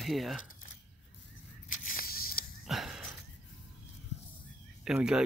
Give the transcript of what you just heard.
Here. There we go.